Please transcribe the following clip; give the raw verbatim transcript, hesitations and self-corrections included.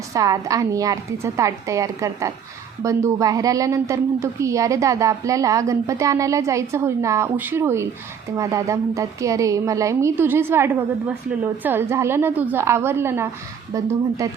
प्रसाद आणि आरतीचं ताट तयार करतात. बंधू बाहेर आल्यानंतर म्हणतो की अरे दादा, आपल्याला गणपती आणायला जायचं होईल ना, उशीर होईल. तेव्हा दादा म्हणतात की अरे मला मी तुझीच वाट बघत बसलेलो, चल झालं ना तुझं, आवरलं ना. बंधू म्हणतात.